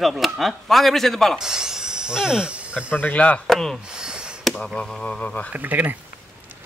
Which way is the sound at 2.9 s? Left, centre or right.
Left.